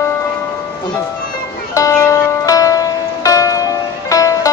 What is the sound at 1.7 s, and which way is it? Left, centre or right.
Music, left.